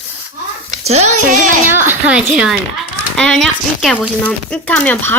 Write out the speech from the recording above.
조용히 해. 잠시만요. 아, 죄송합니다. 아니요, 이렇게 보시면 이렇게 하면 바로.